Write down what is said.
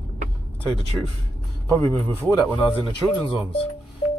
Tell you the truth. Probably even before that when I was in the children's homes.